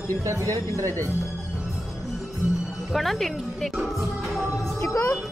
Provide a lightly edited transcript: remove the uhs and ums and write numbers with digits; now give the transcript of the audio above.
ତିନିଟା ବିରିୟାନୀ, ତିନିଟା ରାଇତା। କ'ଣ ଚିକୁ?